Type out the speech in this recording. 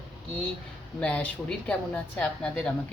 কি শরীর কেমন আছে আপনাদের, আমাকে।